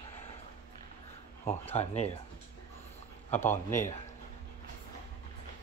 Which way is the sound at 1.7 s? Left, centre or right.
Centre.